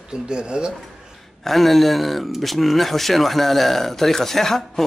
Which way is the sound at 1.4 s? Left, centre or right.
Centre.